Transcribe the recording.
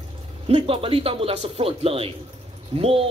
Nagbabalita mula sa Frontline, Mo.